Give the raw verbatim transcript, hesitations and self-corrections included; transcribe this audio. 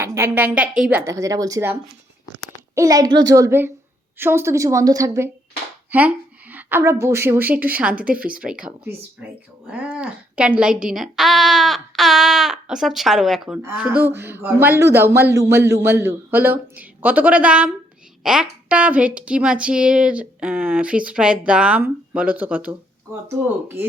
ড্যাং ড্যাং ড্যাং। এইবার দেখো যেটা বলছিলাম, এই লাইটগুলো জ্বলবে, সমস্ত কিছু বন্ধ থাকবে। হ্যাঁ, আমরা বসে বসে একটু শান্তিতে ফিশ ফ্রাই খাবো। ফিশ ফ্রাই খাবো, হ্যাঁ। Cand light dinner. আ আ ওসব ছাড়ো এখন, শুধু গরম। মাল্লু দাও, মাল্লু মাল্লু মাল্লু। হলো। কত করে দাম একটা ভেটকি মাছের ফিশ ফ্রাইয়ের দাম বলো তো কত? কত? কে?